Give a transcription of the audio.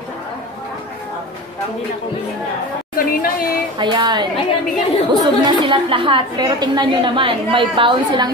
Hindi na ko binigyan. Kanina eh. Ayan. Busog na sila lahat. Pero tingnan nyo naman, may baon silang